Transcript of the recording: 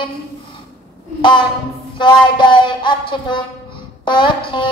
On Friday afternoon, but he